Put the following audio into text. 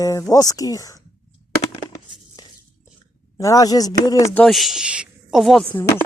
Włoskich. Na razie zbiór jest dość owocny.